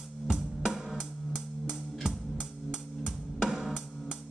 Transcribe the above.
(no speech)